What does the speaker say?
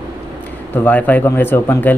तो वाईफाई को हम जैसे ओपन कर।